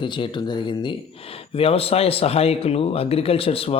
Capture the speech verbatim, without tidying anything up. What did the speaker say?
చేయటం జరిగింది. వ్యవసాయ సహాయకులు, అగ్రికల్చర్స్.